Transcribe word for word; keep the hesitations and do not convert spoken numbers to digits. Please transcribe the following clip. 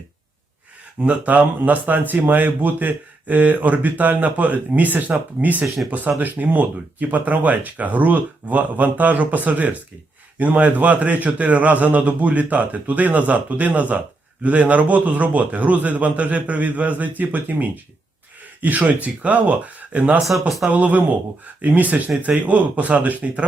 На- Там на станції має бути е, орбітальна по- місячна, місячний посадочний модуль, типа трамвайчика, гру, ва- вантажу пасажирський. Він має два, три, чотири рази на добу літати, туди назад, туди назад. Людей на роботу, з роботи, грузи, вантажі привідвезли ті, потім інші. І що цікаво, НАСА поставило вимогу. І місячний цей о, посадочний трамвай.